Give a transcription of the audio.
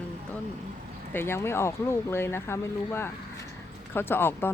นึ่งต้น แต่ยังไม่ออกลูกเลยนะคะ ไม่รู้ว่า เขาจะออกตอน